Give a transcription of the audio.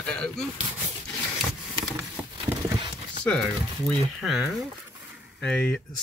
So we have a